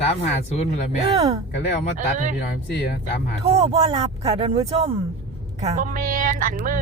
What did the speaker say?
350พุ่นละแม่ เออ ก็เลยเอามาตัดให้พี่น้อง FC นะ350 โทรบ่รับค่ะท่านผู้ชมค่ะ บ่แม่นอันมื